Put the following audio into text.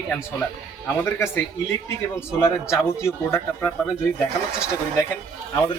And solar. আমাদের কাছে electric এবং সোলারের যাবতীয় প্রোডাক্ট আপনারা পাবেন। যদি দেখানোর চেষ্টা করি, দেখেন আমাদের।